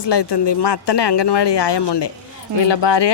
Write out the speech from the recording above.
అవుతుంది. మా అత్తనే అంగన్వాడీ ఆయం ఉండే, వీళ్ళ భార్య.